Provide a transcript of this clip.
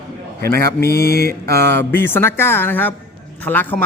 เห็นไหมครับ มีบีสนาก้านะครับทะลักเข้ามา